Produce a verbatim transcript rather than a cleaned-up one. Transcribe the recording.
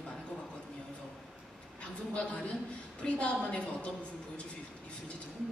많을 것 같거든요. 그래서 방송과 다른 프리다만에서 어떤 모습을 보여줄 수 있- 있을지 좀.